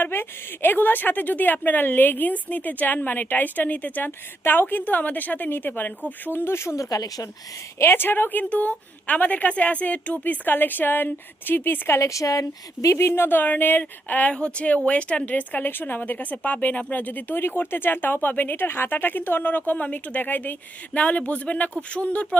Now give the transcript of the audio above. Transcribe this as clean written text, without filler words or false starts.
পারবে। এগুলোর সাথে যদি আপনারা লেগিংস নিতে চান, মানে টাইসটা নিতে চান, তাও কিন্তু আমাদের সাথে নিতে পারেন। খুব সুন্দর সুন্দর কালেকশন। এছাড়াও কিন্তু আমাদের কাছে আছে 2 piece collection, 3 piece collection, বিভিন্ন ধরনের হচ্ছে western dress collection আমাদের কাছে পাবেন। আপনারা যদি তৈরি করতে চান তাও পাবেন। এটার হাতাটা কিন্তু অন্যরকম, আমি একটু দেখাই দিই, না হলে বুঝবেন না। খুব সুন্দর।